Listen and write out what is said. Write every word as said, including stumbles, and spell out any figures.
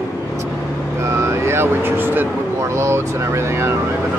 Uh, yeah, we just did more loads and everything. I don't even know.